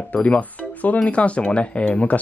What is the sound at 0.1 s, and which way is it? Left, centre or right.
Speech, left.